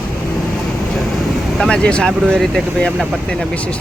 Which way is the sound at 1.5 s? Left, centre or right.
Centre.